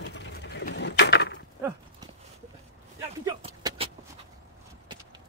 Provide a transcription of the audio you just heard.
야, 비켜!